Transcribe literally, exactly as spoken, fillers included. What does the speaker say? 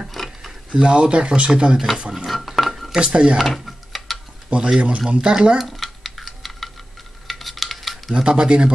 La otra roseta de telefonía. Esta ya podríamos montarla. La tapa tiene